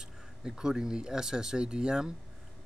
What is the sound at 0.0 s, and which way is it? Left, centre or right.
Speech, centre.